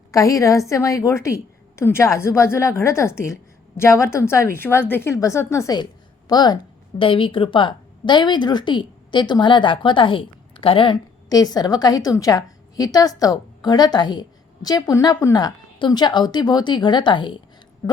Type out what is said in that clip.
काही रहस्यमयी गोष्टी तुमच्या आजूबाजूला घडत असतील, ज्यावर तुमचा विश्वास देखील बसत नसेल, पण दैवी कृपा, दैवी दृष्टी ते तुम्हाला दाखवत आहे, कारण ते सर्व काही तुमच्या हितास्तव घडत आहे, जे पुन्हा पुन्हा तुमच्या अवतीभोवती घडत आहे.